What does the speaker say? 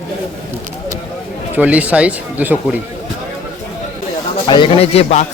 40 size 220। আর এখানে যে বাক্স।